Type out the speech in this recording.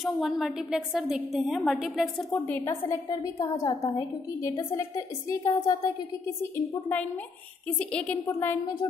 1 multiplexer देखते हैं। Multiplexer को डेटा सेलेक्टर भी कहा जाता है, क्योंकि डेटा सेलेक्टर इसलिए कहा जाता है क्योंकि किसी इनपुट लाइन में, किसी एक इनपुट लाइन में जो